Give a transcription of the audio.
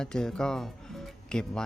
เจอก็เก็บไว้